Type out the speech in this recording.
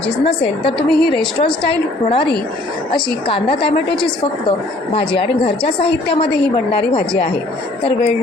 नसेल तर तुम्ही ही रेस्टॉरंट स्टाईल होणारी अशी कांदा टॅमॅटोचीच फक्त भाजी आणि घरच्या साहित्यामध्ये ही बनणारी भाजी आहे. तर वेळ.